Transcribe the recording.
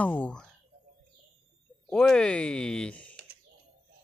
Woi.